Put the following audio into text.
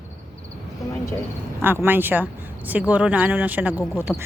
Kumain siya eh. Ah, kumain siya. Siguro na ano lang siya nagugutom.